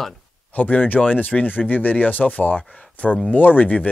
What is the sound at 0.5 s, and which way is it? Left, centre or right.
Speech, left.